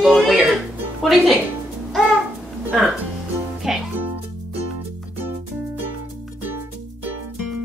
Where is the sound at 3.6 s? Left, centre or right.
Centre.